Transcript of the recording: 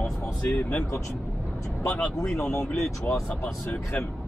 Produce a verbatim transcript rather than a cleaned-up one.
En français, même quand tu, tu baragouines en anglais, tu vois, ça passe crème.